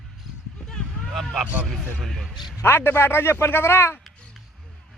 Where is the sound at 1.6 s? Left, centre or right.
Centre.